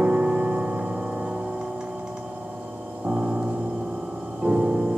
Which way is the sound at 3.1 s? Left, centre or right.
Centre.